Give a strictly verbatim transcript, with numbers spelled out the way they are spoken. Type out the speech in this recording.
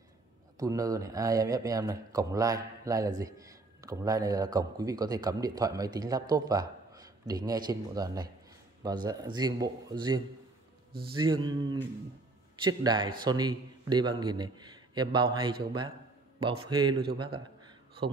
Tuner này, a em ép em này, cổng line, line là gì? Cổng line này là cổng quý vị có thể cắm điện thoại, máy tính, laptop vào để nghe trên bộ dàn này. Và riêng bộ riêng riêng chiếc đài Sony D ba nghìn này em bao hay cho bác, bao phê luôn cho bác ạ. Không.